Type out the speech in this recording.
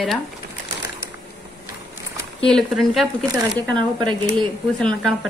Και ηλεκτρονικά που κοίταγα και έκανα εγώ παραγγελία, που ήθελα να κάνω.